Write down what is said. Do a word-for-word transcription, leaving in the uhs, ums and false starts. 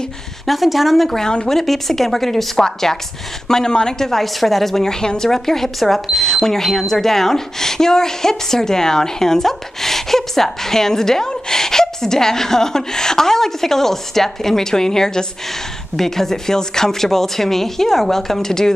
Nothing down on the ground. When it beeps again, we're gonna do squat jacks. My mnemonic device for that is when your hands are up, your hips are up. When your hands are down, your hips are down. Hands up, hips up, hands down, hips down. I like to take a little step in between here just because it feels comfortable to me. You are welcome to do